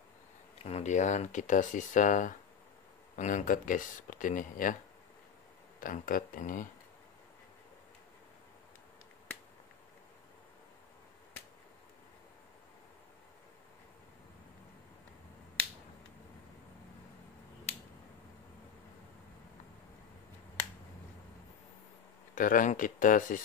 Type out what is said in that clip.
Kemudian kita sisa mengangkat guys, seperti ini ya. Kita angkat ini. Sekarang kita sisa.